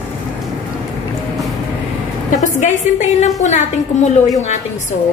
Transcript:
Tapos guys, hintayin lang po natin kumulo yung ating sauce.